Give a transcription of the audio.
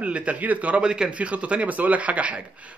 تغيير كهربا دي كان في خطه تانية، بس أقول لك حاجة.